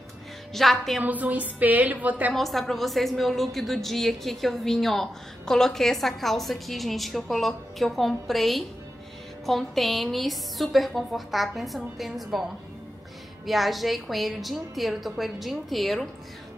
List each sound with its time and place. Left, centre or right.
0.5 s a woman's voice: centre
1.0 s a woman's voice: centre
2.3 s a woman's voice: centre
13.5 s a woman's voice: centre